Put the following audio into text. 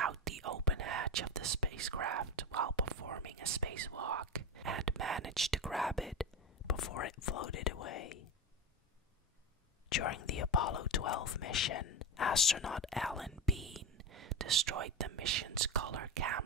Out the open hatch of the spacecraft while performing a spacewalk and managed to grab it before it floated away. During the Apollo 12 mission, astronaut Alan Bean destroyed the mission's color camera.